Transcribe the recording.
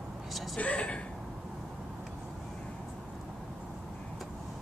He says.